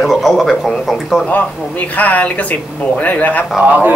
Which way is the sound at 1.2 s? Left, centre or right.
Left.